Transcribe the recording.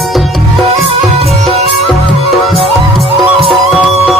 (no speech)